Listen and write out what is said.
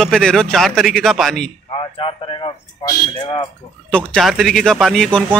पे दे रहे हो चार तरीके का पानी। हाँ, चार तरह का पानी मिलेगा आपको। तो चार तरीके का पानी ये कौन कौन?